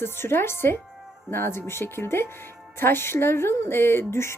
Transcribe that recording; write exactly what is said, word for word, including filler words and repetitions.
Sürerse nazik bir şekilde taşların e, düş.